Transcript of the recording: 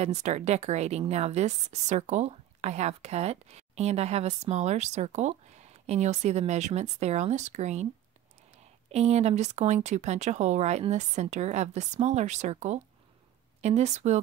And start decorating. Now this circle I have cut, and I have a smaller circle, and you'll see the measurements there on the screen. And I'm just going to punch a hole right in the center of the smaller circle, and this will